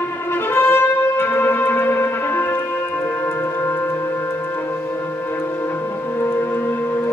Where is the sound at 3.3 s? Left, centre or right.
Left.